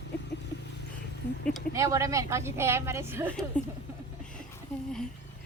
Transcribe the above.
แนวบ่ได้แม่นเขาสิแถมมาได้ซื้อ